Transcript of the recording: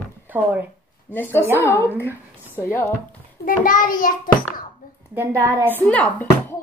Tar Nästa sak. Så ja. Den där är jättesnabb. Den där är snabb.